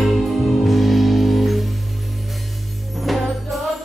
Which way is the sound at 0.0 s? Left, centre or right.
Centre.